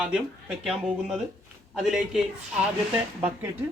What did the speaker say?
ആദ്യം വെക്കാൻ പോകുന്നത്. അതിലേക്ക് ആദ്യത്തെ ബക്കറ്റ്.